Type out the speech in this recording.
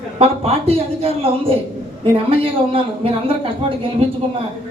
మన పార్టీ అధికారంలో ఉంది, నేను ఎమ్మెల్యేగా ఉన్నాను, మీరు అందరూ కష్టపడి గెలిపించుకున్న.